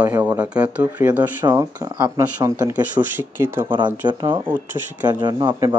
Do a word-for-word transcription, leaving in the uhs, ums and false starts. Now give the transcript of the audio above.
বারাকাতু। প্রিয় দর্শক, আপনার সন্তানকে সুশিক্ষিত করার জন্য, উচ্চশিক্ষার জন্য আপনি।